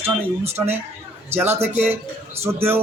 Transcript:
এই অনুষ্ঠানে জেলা থেকে শ্রদ্ধেয়।